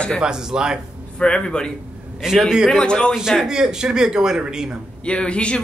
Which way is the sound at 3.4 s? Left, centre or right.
Centre.